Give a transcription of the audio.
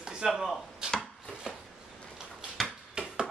57 all.